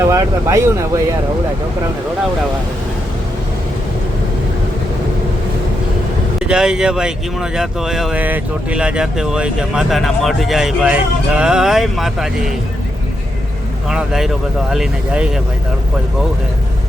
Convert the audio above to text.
વાળ તો ભાઈઓ ને ભાઈ યાર, અવડા છોકરાઓને થોડા અવડા વાર જાય છે ભાઈ. કીમણો જાતો હોય હવે ચોટીલા જાતે હોય કે માતાના મઢ જાય ભાઈ. જય માતાજી. ઘણો દાયરો બધો હાલીને જાય છે ભાઈ, તડકો બહુ છે.